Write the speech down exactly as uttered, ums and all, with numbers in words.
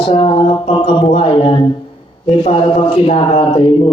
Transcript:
Sa pangkabuhayan, eh para bang kinakatay mo.